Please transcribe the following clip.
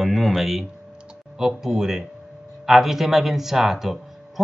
Numeri? Oppure, avete mai pensato